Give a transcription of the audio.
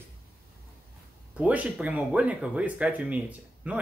Площадь прямоугольника вы искать умеете. Но